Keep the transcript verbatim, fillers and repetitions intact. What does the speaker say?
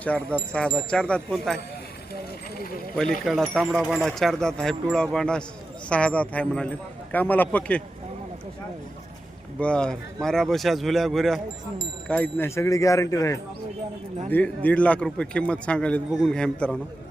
चार दात, सहा दात. चार दात कोणता आहे? पलीकडला तांबडा बांडा चार दात आहे, पिवळा बांडा सहा दात आहे म्हणाले. कामाला पक्के? बर. मारा बशा, झुल्या घुऱ्या काहीच नाही, सगळी गॅरंटी राहील. दीड दीड लाख रुपये किंमत सांगायला, बघून घ्या मित्रांनो.